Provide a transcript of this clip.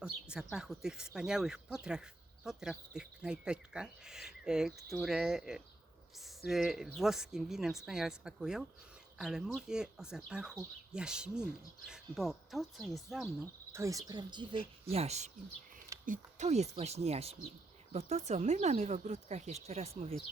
O zapachu tych wspaniałych potraw w tych knajpeczkach, które z włoskim winem wspaniale smakują, ale mówię o zapachu jaśminu, bo to, co jest za mną, to jest prawdziwy jaśmin. I to jest właśnie jaśmin, bo to, co my mamy w ogródkach, jeszcze raz mówię,